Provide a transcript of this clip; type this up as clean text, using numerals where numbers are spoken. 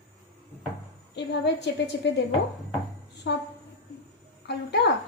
এভাবে চেপে চেপে দেব সব আলুটা।